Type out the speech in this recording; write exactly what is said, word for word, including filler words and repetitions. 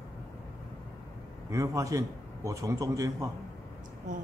你会发现我从中间画。